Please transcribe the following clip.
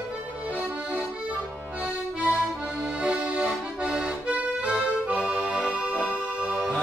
(no speech)